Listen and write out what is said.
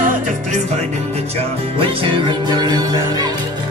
Of Glühwein in the jar, which.